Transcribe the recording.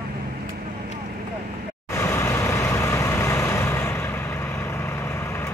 (no speech)